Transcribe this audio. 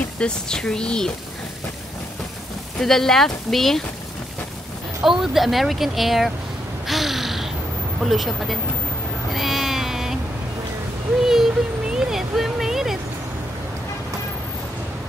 The street. To the left, B. Oh, the American air. Pollution pa din. We made it. We made it.